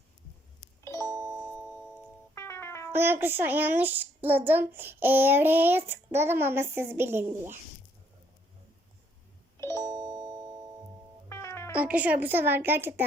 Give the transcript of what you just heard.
Ay arkadaşlar, yanlış tıkladım. R'ye tıkladım ama siz bilin diye. Arkadaşlar, bu sefer gerçekten.